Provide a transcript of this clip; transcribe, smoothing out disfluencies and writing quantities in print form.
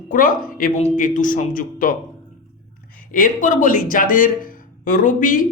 শুক্র এবং কেতু সংযুক্ত। এরপর বলি যাদের রবি